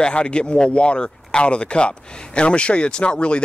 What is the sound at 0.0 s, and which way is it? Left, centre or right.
Speech, centre.